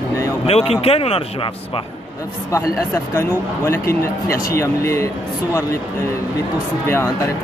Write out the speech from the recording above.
هنايا. لا، ولكن كانوا نهار الجمعة في الصباح. في الصباح للأسف كانوا، ولكن في العشية ملي الصور اللي توصلت بها عن طريق.